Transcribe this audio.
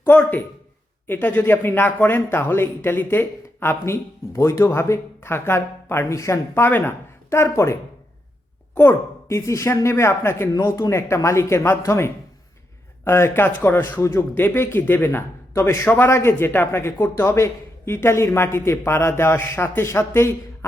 কোর্টে। এটা যদি আপনি না করেন তাহলে ইটালিতে আপনি বৈধভাবে থাকার পারমিশন পাবে না। তারপরে কোর্ট ডিসিশন নেবে আপনাকে নতুন একটা মালিকের মাধ্যমে কাজ করার সুযোগ দেবে কি দেবে না। তবে সবার আগে যেটা আপনাকে করতে হবে, ইটালির মাটিতে পাড়া দেওয়ার সাথে সাথেই।